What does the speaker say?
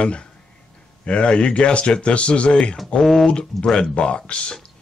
Yeah, you guessed it. This is a old bread box.